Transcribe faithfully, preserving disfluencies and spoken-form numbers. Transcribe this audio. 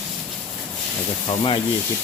แล้วก็เข้ามายี่สิบ